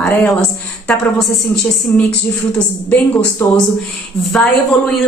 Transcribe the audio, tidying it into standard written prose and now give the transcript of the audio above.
Amarelas, tá pra você sentir esse mix de frutas bem gostoso. Vai evoluindo.